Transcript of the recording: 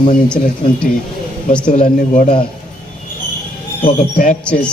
సంబంధించినటువంటి వస్తువులన్నీ కూడా ఒక ప్యాక్ చేసి.